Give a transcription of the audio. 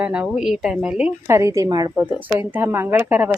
ನಾವು ಈ ಟೈಮಲ್ಲಿ ಖರೀದಿ ಮಾಡ್ಬೋದು. ಸೊ ಇಂತಹ ಮಂಗಳಕರ.